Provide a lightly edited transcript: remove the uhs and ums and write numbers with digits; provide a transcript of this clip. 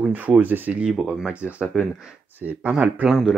Une fois aux essais libres, Max Verstappen s'est pas mal plaint de la